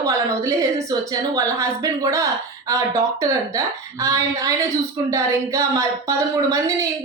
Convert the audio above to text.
వాళ్ళని వదిలేసేసి వచ్చాను. వాళ్ళ హస్బెండ్ కూడా డాక్టర్ అంట, ఆయనే చూసుకుంటారు. ఇంకా 13 మందిని.